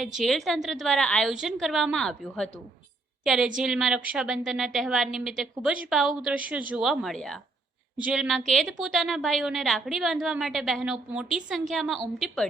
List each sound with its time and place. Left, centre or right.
0.2 s a woman's voice: centre